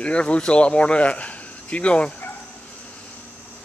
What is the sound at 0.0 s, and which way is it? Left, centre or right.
Speech, left.